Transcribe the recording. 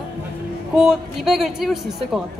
곧 200을 찍을 수 있을 것 같아요.